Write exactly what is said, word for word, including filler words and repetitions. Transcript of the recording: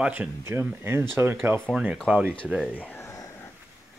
Watching Jim in Southern California, cloudy today.